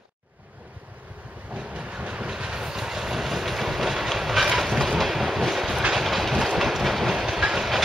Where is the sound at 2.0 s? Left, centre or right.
Right.